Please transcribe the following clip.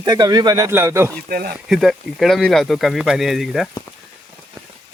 इथं कमी पाण्यात लावतो. इथं इकडं मी लावतो, कमी पाणी आहे तिकडं.